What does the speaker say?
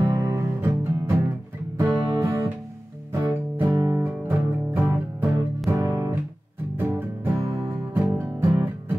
(no speech)